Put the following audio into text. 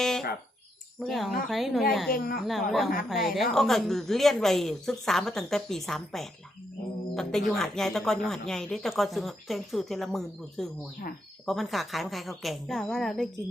ครับ บ่ได้เอาของไผเนาะยาย เก่งเนาะ ลาบ่ได้เอาของไผเด้ ก็เรียนไว้ศึกษามาตั้งแต่ปี38ล่ะ ตั้งแต่อยู่หาดใหญ่แต่ก่อนอยู่หาดใหญ่เด้แต่ก่อนซื้อแทงซื้อเทละหมื่นผู้ซื้อหวย ค่ะ เพราะมันค้าขายมันขายข้าวแกง ลาว่าเราได้กิน